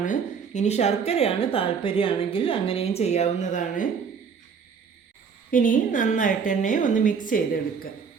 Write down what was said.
ഇനി ശർക്കരയാണ് താല്പര്യമാണെങ്കിൽ അങ്ങനെയും ചെയ്യാവുന്നതാണ്. ഇനി നന്നായിട്ട് തന്നെ ഒന്ന് മിക്സ് ചെയ്തെടുക്കുക.